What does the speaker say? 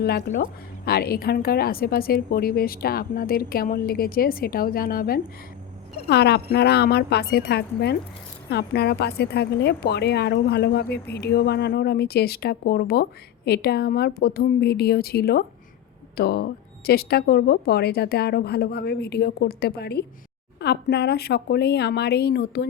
লাগলো। আর এখানকার আশেপাশের পরিবেশটা আপনাদের কেমন লেগেছে সেটাও জানাবেন। আর আপনারা আমার পাশে থাকবেন, আপনারা পাশে থাকলে পরে আরও ভালোভাবে ভিডিও বানানোর আমি চেষ্টা করব। এটা আমার প্রথম ভিডিও ছিল, তো চেষ্টা করব পরে যাতে আরও ভালোভাবে ভিডিও করতে পারি। আপনারা সকলেই আমার এই নতুন